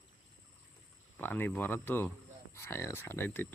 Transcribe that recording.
পানি ভরা তো ছায়া ছাড়াইতে।